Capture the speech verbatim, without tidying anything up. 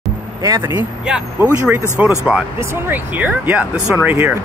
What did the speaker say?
Anthony? Yeah. What would you rate this photo spot? This one right here? Yeah, this one right here.